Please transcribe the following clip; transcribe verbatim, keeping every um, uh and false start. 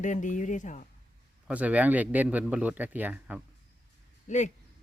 เดินดีอยู่เดิเถาะ พอแสวงเลขเด่นเพิ่นบ่หลุดจักเทียครับ เลข